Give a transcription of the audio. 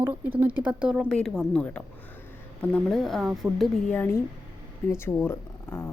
210ഓളം പേര് വന്നു കേട്ടോ. അപ്പം നമ്മൾ ഫുഡ് ബിരിയാണി പിന്നെ ചോറ്.